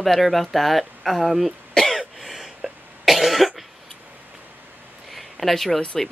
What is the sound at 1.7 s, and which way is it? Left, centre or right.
Cough, centre.